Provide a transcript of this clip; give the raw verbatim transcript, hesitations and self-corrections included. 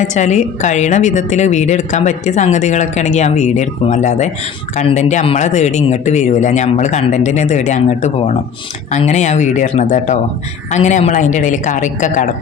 വെച്ചാൽ കഴിയണ വിധത്തിൽ വീഡിയോ എടുക്കാൻ പറ്റിയ സംഗതികളൊക്കെ ആണെങ്കിൽ ഞാൻ വീഡിയോ എടുക്കും. അല്ലാതെ കണ്ടൻറ്റ് നമ്മളെ തേടി ഇങ്ങോട്ട് വരില്ല, നമ്മൾ കണ്ടൻറ്റിനെ തേടി അങ്ങോട്ട് പോകണം. അങ്ങനെ ഞാൻ വീഡിയോ ഇടുന്നത് കേട്ടോ. അങ്ങനെ നമ്മൾ അതിന്റെ ഇടയിൽ കറിക്കൊക്കെ.